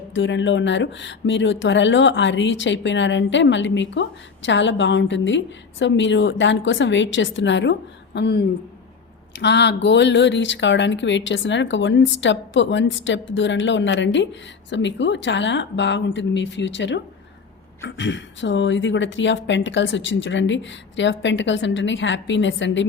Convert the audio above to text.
దూరంలో ఉన్నారు. మీరు త్వరలో ఆ రీచ్ అయిపోయినారంటే మళ్ళీ మీకు చాలా బాగుంటుంది. సో మీరు దానికోసం వెయిట్ చేస్తున్నారు, ఆ గోల్ రీచ్ కావడానికి వెయిట్ చేస్తున్నారు. ఒక వన్ స్టెప్ దూరంలో ఉన్నారండి. సో మీకు చాలా బాగుంటుంది మీ ఫ్యూచరు. సో ఇది కూడా three of pentacles వచ్చింది చూడండి. Three of pentacles అంటేనే హ్యాపీనెస్ అండి.